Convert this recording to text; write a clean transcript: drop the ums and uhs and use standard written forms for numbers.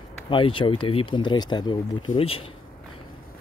Aici, uite, vip între astea două buturugi.